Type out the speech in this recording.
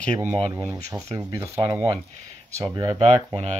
CableMod one, which hopefully will be the final one. So I'll be right back when I